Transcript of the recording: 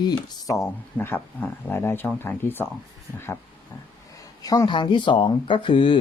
ที่2นะครับรายได้ช่องทางที่2นะครับ ช่องทางที่ 2 ก็คือ